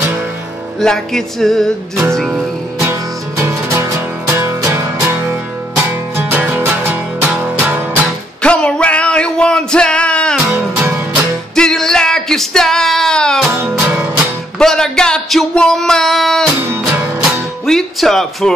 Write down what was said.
like it's a disease. Come around here one time, didn't like your style, but I got your woman. We talked for